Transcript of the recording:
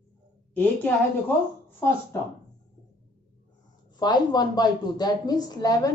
A क्या है देखो, first term 5 1 by 2, that means 11।